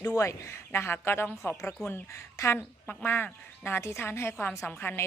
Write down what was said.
ด้วยนะคะ ก็ต้องขอบพระคุณท่านมากๆนะคะที่ท่านให้ความสำคัญใน